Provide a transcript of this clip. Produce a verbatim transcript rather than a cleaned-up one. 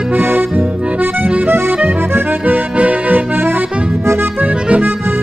(no speech)